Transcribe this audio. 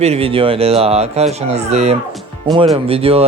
Bir video ile daha karşınızdayım. Umarım videolar